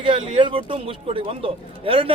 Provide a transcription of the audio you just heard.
ಅಲ್ಲಿ ಹೇಳ್ಬಿಟ್ಟು ಮುಚ್ಕೊಡಿ ಒಂದು. ಎರಡನೇ.